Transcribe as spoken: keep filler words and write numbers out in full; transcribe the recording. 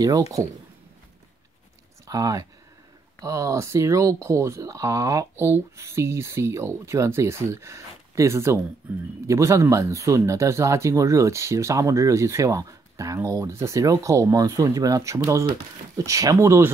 Sirocco，I，呃，Sirocco 是 R O C C O，基本上这也是类似这种，嗯，也不算是蒙顺的，但是它经过热气，沙漠的热气吹往南欧的，这 Sirocco monsoon 基本上全部都是，全部都是。